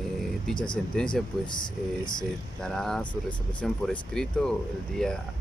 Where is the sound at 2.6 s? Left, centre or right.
Centre.